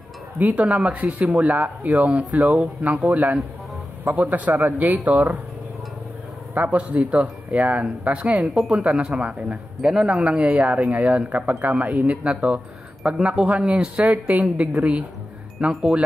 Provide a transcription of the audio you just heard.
Dito na magsisimula yung flow ng coolant papunta sa radiator. Tapos dito, ayan. Tapos ngayon, pupunta na sa makina. Ganun ang nangyayari ngayon kapag ka mainit na to. Pag nakuha niya yung certain degree ng coolant.